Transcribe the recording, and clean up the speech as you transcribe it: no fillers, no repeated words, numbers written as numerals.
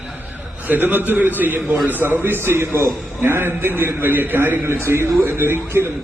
ഖിദ്മത്തുകൾ ചെയ്യുമ്പോൾ, സർവീസ് ചെയ്യുമ്പോൾ ഞാൻ എന്തെങ്കിലും വലിയ കാര്യങ്ങൾ ചെയ്തു എന്നൊരിക്കലും.